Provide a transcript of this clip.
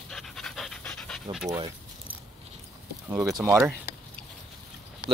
Good boy. I'll go get some water.